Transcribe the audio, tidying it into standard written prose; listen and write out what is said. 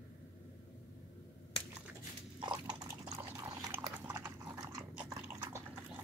(no speech)